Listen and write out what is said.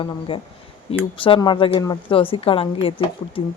ನಮಗೆ. ಈ ಉಪ್ಸಾರು ಮಾಡಿದಾಗ ಏನು ಮಾಡ್ತಿದ್ದೋ, ಹಸಿ ಕಾಳು ಹಂಗೆ ಎತ್ತಿಟ್ಬಿಟ್ಟು.